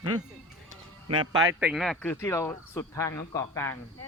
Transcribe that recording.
นะปลายติ่งน่ะคือที่เราสุดทางของเกาะกลาง